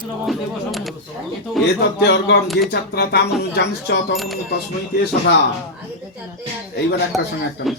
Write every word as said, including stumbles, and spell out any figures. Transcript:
এতত্তে অর্ঘম যে চাত্রা তামনু জাংশ্চ তমনু তস্মৈ তে সদা। এইবার একটা সঙ্গে একটা।